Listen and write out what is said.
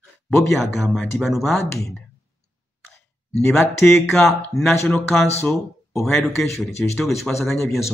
Bobi agamba nti bano baagenda ne bateeka National Council of Higher Education, kino ekitongole kikwasaganya ebyensoma.